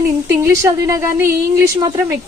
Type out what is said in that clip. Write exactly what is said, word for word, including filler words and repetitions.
ఇంత ఇంగ్లీష్ చదివినా కానీ ఈ ఇంగ్లీష్ మాత్రం.